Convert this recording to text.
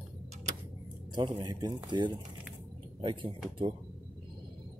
Então, tô me arrepiando inteiro. Olha quem que eu tô.